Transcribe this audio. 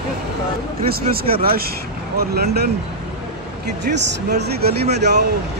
Christmas का rush और London की जिस मर्जी गली में जाओ।